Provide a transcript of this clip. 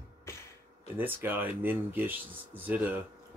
And this guy, Ningishzidda,